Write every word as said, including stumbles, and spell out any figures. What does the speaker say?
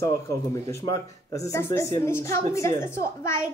Kaugummi-Geschmack. Das ist ein bisschen Das ist nicht Kaugummi, das speziell. ist so, weil.